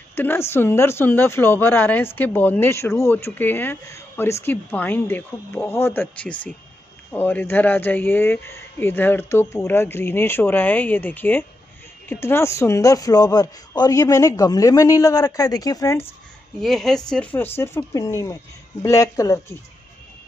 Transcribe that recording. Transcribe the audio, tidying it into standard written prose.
इतना सुंदर सुंदर फ्लावर आ रहे हैं, इसके बौंदने शुरू हो चुके हैं। और इसकी बाइन देखो बहुत अच्छी सी। और इधर आ जाइए, इधर तो पूरा ग्रीनिश हो रहा है। ये देखिए कितना सुंदर फ्लावर। और ये मैंने गमले में नहीं लगा रखा है, देखिए फ्रेंड्स, ये है सिर्फ और सिर्फ पिन्नी में, ब्लैक कलर की।